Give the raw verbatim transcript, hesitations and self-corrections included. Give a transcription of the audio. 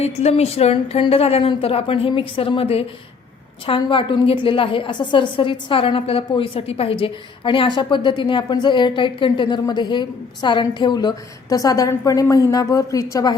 इथलं मिश्रण थंड झाल्यानंतर आपण हे मिक्सरमध्ये छान वाटून घेतलेलं आहे. असं सरसरीत सारण आपल्याला पोळीसाठी पाहिजे आणि अशा पद्धतीने आपण जर एअरटाईट कंटेनरमध्ये हे सारण ठेवलं तर साधारणपणे महिनाभर फ्रीजच्या बाहेर.